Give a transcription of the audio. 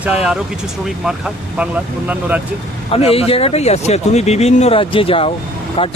চাই আরও কিছু শ্রমিক মার খাক বাংলার অন্যান্য রাজ্যে। আমি এই জায়গাটাই আসছি, তুমি বিভিন্ন রাজ্যে যাও।